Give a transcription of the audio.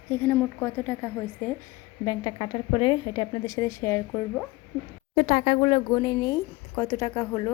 এখানে মোট কত টাকা হয়েছে ব্যাংকটা কাটার পরে এটা আপনাদের সাথে শেয়ার করব। তো টাকাগুলো গুনে নেই কত টাকা হলো।